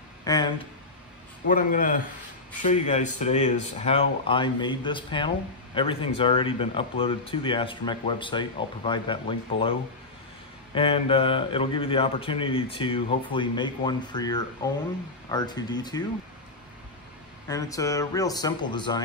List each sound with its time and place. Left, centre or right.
0.2 s a sound: centre
1.4 s a man's voice: left; by 16.0 s centre
17.5 s speech: centre